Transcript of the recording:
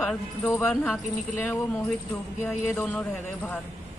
दो बार नहा के निकले हैं, वो मोहित डूब गया, ये दोनों रह गए बाहर।